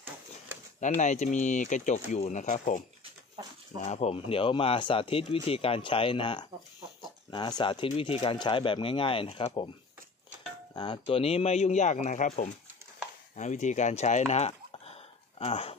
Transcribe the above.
ด้านในจะมีกระจกอยู่นะครับผม นะครับผมเดี๋ยวมาสาธิตวิธีการใช้นะฮะ นะสาธิตวิธีการใช้แบบง่ายๆนะครับผม นะตัวนี้ไม่ยุ่งยากนะครับผม นะวิธีการใช้นะฮะ